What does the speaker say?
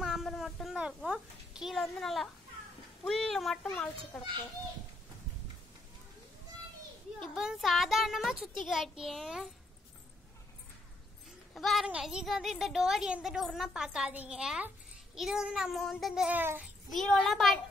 மாமரம் மட்டும்தான் இருக்கும். கீழே வந்து நல்லா புல்லு மட்டும் முளைச்சு கிடக்கும். இப்போ சாதாரணமாக சுற்றி காட்டியேன் பாருங்க. இது வந்து இந்த டோர் எந்த டோர்னா பார்க்காதீங்க. இது வந்து நம்ம வந்து இந்த பீரோலாம்.